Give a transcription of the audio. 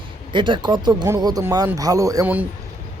এটা কত গুণগত মান ভালো এমন।